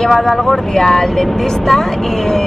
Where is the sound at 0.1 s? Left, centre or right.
Centre.